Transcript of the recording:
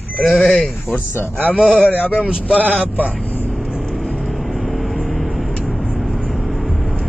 Ora bem. Força. Amor, habemus Papa.